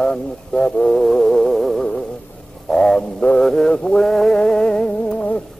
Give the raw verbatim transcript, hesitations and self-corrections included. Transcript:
And settle under his wings.